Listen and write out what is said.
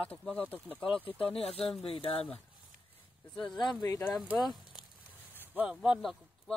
Magatoknak alakítani az önvédelmet. Az önvédelemből vannak.